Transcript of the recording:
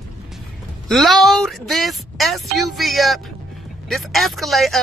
Load this SUV up, this Escalade up.